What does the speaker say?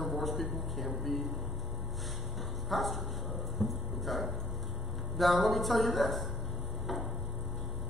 Divorced people can't be pastors. Okay? Now, let me tell you this.